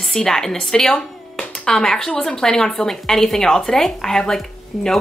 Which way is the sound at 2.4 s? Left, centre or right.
Centre.